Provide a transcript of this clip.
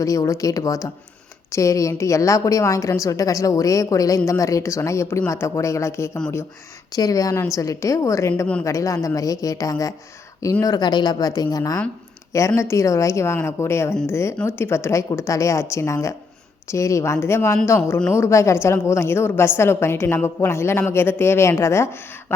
சொல்லி எவ்வளோ கேட்டு பார்த்தோம். சரின்ட்டு எல்லா கூடையும் வாங்கிக்கிறேன்னு சொல்லிட்டு கடைசியில் ஒரே கூடையில் இந்த மாதிரி ரேட்டு சொன்னால் எப்படி மற்ற கூடைகளாக கேட்க முடியும்? சரி வேணான்னு சொல்லிட்டு ஒரு 2-3 கடையில் அந்த மாதிரியே கேட்டாங்க. இன்னொரு கடையில் பார்த்தீங்கன்னா 220 ரூபாய்க்கு வாங்கின கூடையை வந்து 110 ரூபாய்க்கு கொடுத்தாலே ஆச்சுன்னாங்க. சரி வந்ததே வந்தோம், ஒரு 100 ரூபாய் கிடச்சாலும் போதும், ஏதோ ஒரு பஸ் செலவு பண்ணிவிட்டு நம்ம போகலாம், இல்லை நமக்கு எது தேவைன்றதை.